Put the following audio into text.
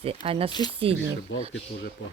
А й на сусідніх. Балки теж.